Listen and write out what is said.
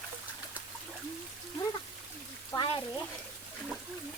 पाय रे.